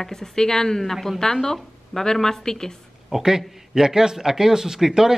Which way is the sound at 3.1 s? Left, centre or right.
Centre.